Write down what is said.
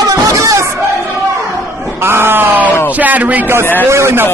Look at this! Oh, Chad Rico spoiling the